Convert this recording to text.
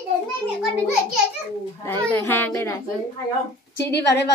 Đến đây mẹ con đứng ở kia chứ. Đấy, đây hang đây này. Chị đi vào đây.